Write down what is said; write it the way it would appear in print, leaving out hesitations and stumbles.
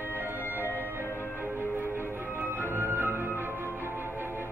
(no speech)